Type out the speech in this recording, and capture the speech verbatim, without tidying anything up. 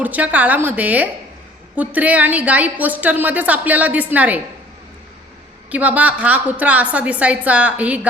पुढच्या काळामध्ये कुत्रे आणि गाई पोस्टरमध्येच आपल्याला दिसणार आहे की बाबा हा कुत्रा असा दिसायचा, ही.